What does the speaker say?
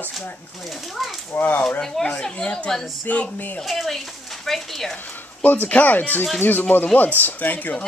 Scott and Claire. Wow, that's nice. There were some little You have to have a ones. Oh, big meal. Kaylee, right here. Well, it's a card, so you can use it more than once. Thank you.